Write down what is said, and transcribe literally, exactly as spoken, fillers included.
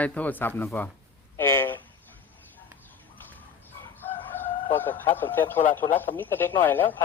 โทรศัพท์นะพ่อ เออ พอกับครับตั้งแต่ธุระธุระก็มีแต่เด็กน้อยแล้ว